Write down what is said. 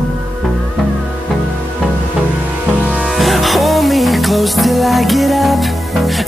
Hold me close till I get up.